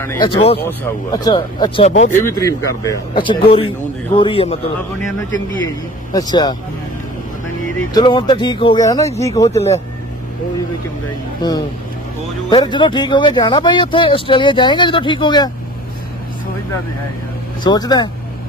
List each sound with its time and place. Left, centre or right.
0.0 s speech: centre
2.2 s a man's voice: centre
5.7 s speech: centre
7.9 s speech: centre
11.4 s speech: centre
17.6 s speech: centre